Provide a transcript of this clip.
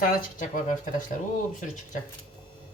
Tane çıkacak bak arkadaşlar. Oo, bir sürü çıkacak.